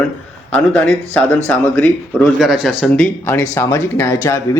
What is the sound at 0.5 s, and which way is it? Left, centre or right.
Speech, centre.